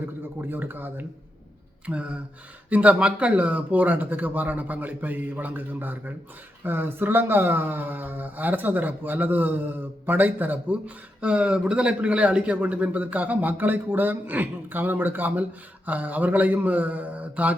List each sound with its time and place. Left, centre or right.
0.4 s a man's voice: right